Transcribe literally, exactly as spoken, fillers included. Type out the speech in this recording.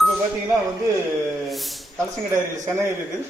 இப்போ பார்த்தீங்கன்னா வந்து தலைச்சங்கடாரி சென்னை இருக்குது.